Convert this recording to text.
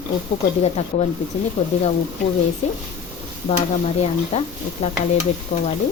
ఉప్పు కొద్దిగా తక్కువ అనిపించింది, కొద్దిగా ఉప్పు వేసి బాగా మరి అంతా ఇట్లా కలియబెట్టుకోవాలి.